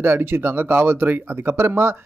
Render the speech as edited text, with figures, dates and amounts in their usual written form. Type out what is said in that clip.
அடிச்சிருக்காங்க காவல்துறை. அதுக்கப்புறமா